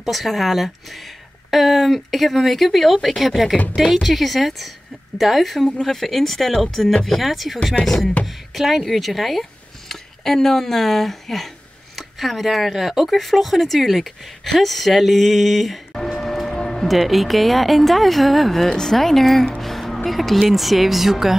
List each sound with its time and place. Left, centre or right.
0.0 s speech: centre
8.5 s speech: centre
15.9 s a sound: centre
16.5 s music: centre
16.8 s speech: centre
19.6 s music: centre
20.1 s speech: centre